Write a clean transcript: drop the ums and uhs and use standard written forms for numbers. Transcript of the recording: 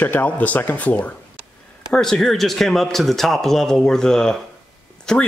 Check out the second floor. All right, so here it just came up to the top level where the three